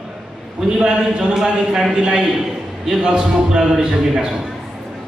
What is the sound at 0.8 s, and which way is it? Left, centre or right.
A man's voice, right.